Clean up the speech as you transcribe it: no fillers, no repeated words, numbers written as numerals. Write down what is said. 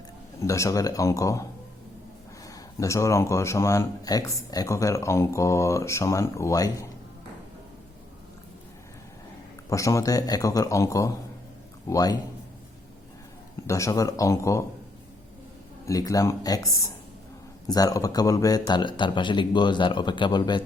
দশকের অঙ্ক সমান এক্স, এককের অঙ্ক সমান ওয়াই। প্রশ্নমতে এককের অঙ্ক ওয়াই, দশকের অঙ্ক লিখলাম এক্স। যার অপেক্ষা বলবে তার পাশে লিখব, যার অপেক্ষা বলবে।